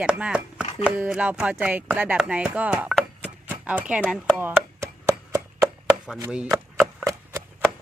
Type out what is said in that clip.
ยดมาก คือเราพอใจระดับไหนก็ เอาแค่นั้นพอ ฟันไม่